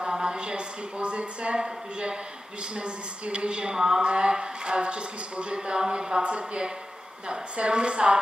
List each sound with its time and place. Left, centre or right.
0.0 s a man's voice: right
3.7 s a sound: centre
4.0 s a man's voice: right
6.2 s a man's voice: right